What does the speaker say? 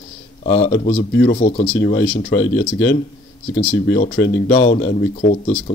It was a beautiful continuation trade yet again. As you can see, we are trending down and we caught this.